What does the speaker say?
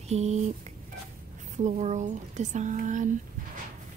Pink floral design.